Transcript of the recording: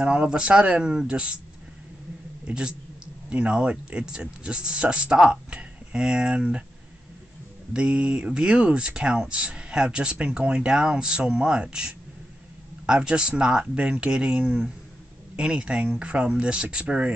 All of a sudden, it just stopped. And the views counts have just been going down so much. I've just not been getting anything from this experience.